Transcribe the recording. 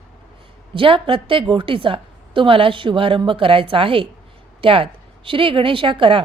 ज्या प्रत्येक गोष्टीचा तुम्हाला शुभारंभ करायचा आहे त्यात श्री गणेशा करा.